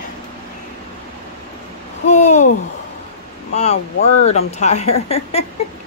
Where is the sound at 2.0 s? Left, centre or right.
Left.